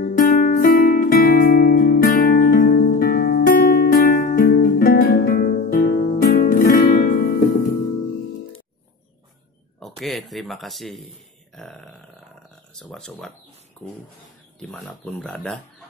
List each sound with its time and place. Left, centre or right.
0.0 s music: left
9.8 s a sound: centre
11.5 s burping: centre
12.7 s speech: centre
13.8 s a sound: centre
14.6 s speech: centre